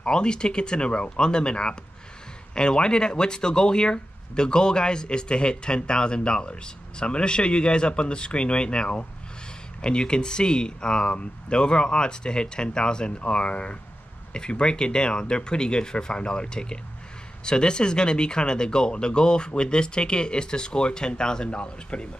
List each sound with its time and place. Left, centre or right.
0.0 s speech: left